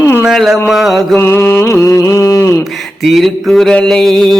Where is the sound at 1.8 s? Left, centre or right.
Left.